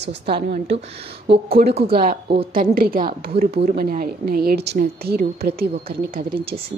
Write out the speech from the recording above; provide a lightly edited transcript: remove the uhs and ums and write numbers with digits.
వస్తాను అంటూ ఓ కొడుకుగా ఓ తండ్రిగా బోరు బోరుమని ఆయన ఏడ్చిన తీరు ప్రతి ఒక్కరిని కదిలించేసింది.